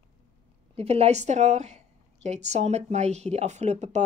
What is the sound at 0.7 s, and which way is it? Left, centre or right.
Speech, right.